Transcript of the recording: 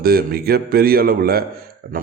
மிகப்பெரிய அளவில்.